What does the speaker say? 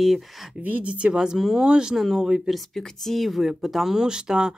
Видите, возможно, новые перспективы, потому что